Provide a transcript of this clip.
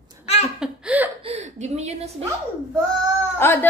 Give me your nose, babe. Oh,